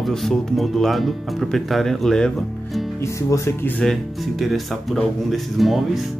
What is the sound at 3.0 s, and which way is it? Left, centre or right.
Speech, left.